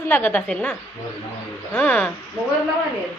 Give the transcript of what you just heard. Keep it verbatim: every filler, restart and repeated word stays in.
लागत असेल ना? हां. मग वर लावाने.